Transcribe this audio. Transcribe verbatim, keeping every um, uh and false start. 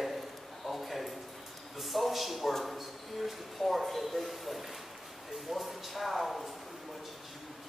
Okay, the social workers, here's the part that they play. Okay, once the child is pretty much adjudicated.